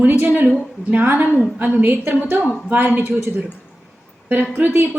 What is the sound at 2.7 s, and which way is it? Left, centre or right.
Speech, right.